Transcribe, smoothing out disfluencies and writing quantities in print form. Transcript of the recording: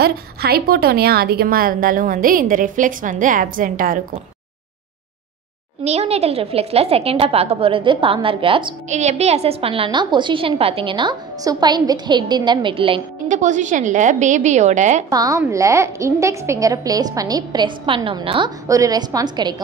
ஹைப்போட்டோனியா அதிகமாக இருந்தாலும் வந்து இந்த ரிஃப்ளெக்ஸ் வந்து ஆப்சென்ட்டாக இருக்கும். நியோனேட்டல் ரிஃப்ளெக்ஸில் செகண்டாக பார்க்க போகிறது பாமர் கிராப்ஸ். இது எப்படி அசஸ் பண்ணலாம்னா, பொசிஷன் பார்த்தீங்கன்னா supine with head in the midline. இந்த பொசிஷனில் பேபியோட பாமில் இண்டெக்ஸ் ஃபிங்கரை ப்ளேஸ் பண்ணி ப்ரெஸ் பண்ணோம்னா ஒரு ரெஸ்பான்ஸ் கிடைக்கும்.